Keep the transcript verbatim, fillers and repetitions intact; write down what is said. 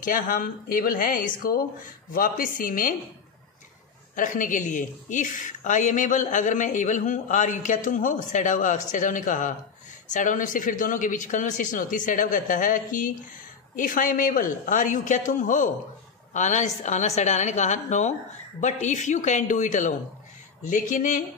क्या हम एबल हैं इसको वापस सी में रखने के लिए? If I am able, अगर मैं एबल हूँ, are you, क्या तुम हो? सैडाव सैडाव ने कहा। सैडाव ने से फिर दोनों के बीच कन्वर्सेशन होती है। सैडाव कहता है कि if I am able, are you, क्या तुम हो? आना आना सैड आना ने कहा, no, but if you can do it alone, लेकिन।